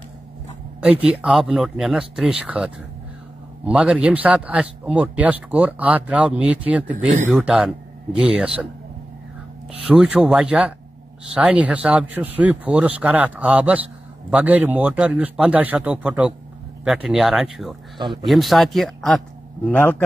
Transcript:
أتی آبہٕ نوٚٹ نِنَس ترٛیشہِ خٲطرٕ۔ مگر ییٚمہِ ساتہٕ اَسہِ یِمو ٹیسٹ کوٚر، اَتھ درٛاو میٖتھین تہٕ بیٚیہِ بیوٗٹان گیس۔ سُے چھُ وجہ، سانہِ حساب چھُ سُے فورس کران اَتھ آبَس بغٲر موٹر، یُس 1500 فُٹو پٮ۪ٹھٕ نیران چھُ ہیوٚر۔ ییٚمہِ ساتہٕ یہِ اَتھ نلکہٕ۔